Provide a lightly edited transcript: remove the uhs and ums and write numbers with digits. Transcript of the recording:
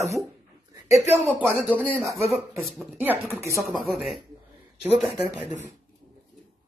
Vous. Et puis on me croise de venir ma veuve, parce qu'il n'y a plus qu'une question que ma veuve est. Je veux pas entendre parler de vous.